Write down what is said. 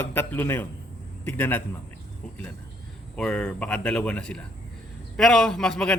Tatlo na yun. Tignan natin mamaya kung ilan na. Or baka dalawa na sila. Pero mas maganda.